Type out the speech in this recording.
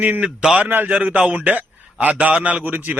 ఇన్ని దారుణాలు జరుగుతూ ఉంటే ఆ దారుణాల గురించి.